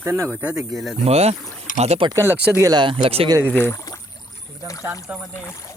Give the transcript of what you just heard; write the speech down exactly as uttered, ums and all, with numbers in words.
खतरनाक होता ते गेला. मग माझं पटकन लक्षात गेला, लक्ष गेलं तिथे. एकदम शांत मध्ये.